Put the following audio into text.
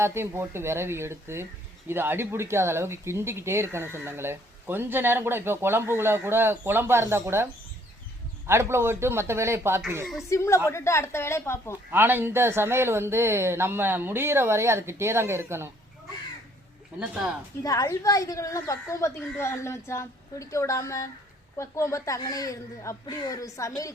எல்லாத்தையும் போட்டு விரவி எடுத்து இதை அடி பிடிக்காத அளவுக்கு கிண்டிக்கிட்டே இருக்கணும் சொந்தங்களே. கொஞ்ச நேரம் கூட இப்போ குழம்புல கூட குழம்பா இருந்தால் கூட அடுப்பில் போட்டு மற்ற வேலையை பார்ப்பீங்க. சிம்ல போட்டுட்டு அடுத்த வேலையை பார்ப்போம். ஆனால் இந்த சமையல் வந்து நம்ம முடியிற வரையும் அதுக்கிட்டே தாங்க இருக்கணும். என்னத்தா? இது அல்வா இதுகளெல்லாம் பக்குவம் பார்த்துக்கிட்டு வாங்கல மச்சான், பிடிக்க விடாம பக்குவம் பார்த்து அங்கனே இருந்து அப்படி ஒரு சமையல்.